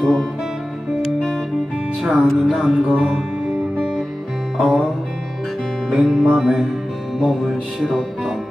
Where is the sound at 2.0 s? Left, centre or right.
Centre.